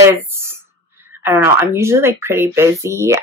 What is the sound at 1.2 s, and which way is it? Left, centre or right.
Speech, centre.